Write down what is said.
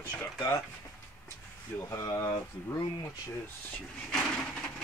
You got that. You'll have the room, which is here.